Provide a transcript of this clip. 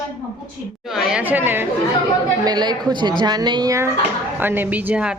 જો અહીંયા છે ને મેં લખ્યું છે જાનૈયા અને બીજા.